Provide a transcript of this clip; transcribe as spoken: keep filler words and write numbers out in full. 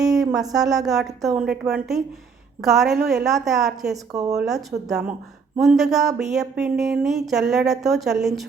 మసాలా ఘాటుతో ఉండేటువంటి గారెలు ఎలా తయారు చేసుకోవాలో చూద్దాము. ముందుగా బియ్యపిండిని జల్లెడతో జల్లించు.